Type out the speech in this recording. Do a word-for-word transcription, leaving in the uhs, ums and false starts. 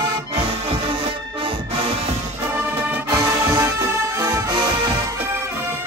(no speech)